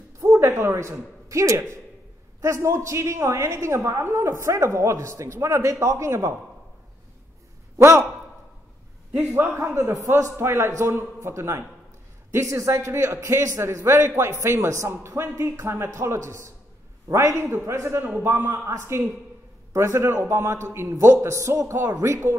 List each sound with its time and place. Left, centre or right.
0.2 s a woman's voice: right
7.7 s a man's voice: right
9.8 s a woman's voice: right